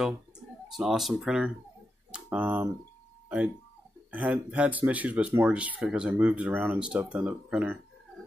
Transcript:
It's an awesome printer. I had some issues, but it's more just because I moved it around and stuff than the printer.